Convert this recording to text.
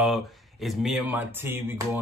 It's me and my T. We going.